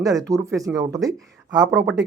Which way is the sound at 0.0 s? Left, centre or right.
Centre.